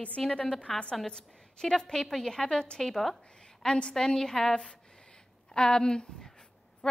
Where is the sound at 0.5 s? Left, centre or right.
Centre.